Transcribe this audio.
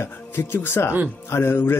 結局さ、あれ売れ